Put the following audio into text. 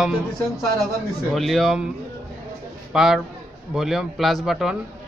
দিচ্ছেন 4000 নিচে। Volume power, volume plus button.